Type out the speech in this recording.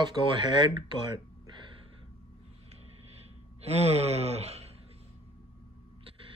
Go ahead, but.